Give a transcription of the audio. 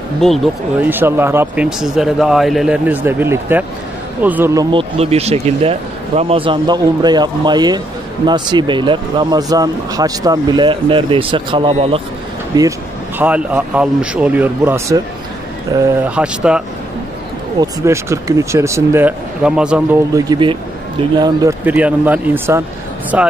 Bulduk. İnşallah Rabbim sizlere de ailelerinizle birlikte huzurlu, mutlu bir şekilde Ramazan'da umre yapmayı nasip eyler. Ramazan haçtan bile neredeyse kalabalık bir hal almış oluyor burası. Haçta 35-40 gün içerisinde Ramazan'da olduğu gibi dünyanın dört bir yanından insan sadece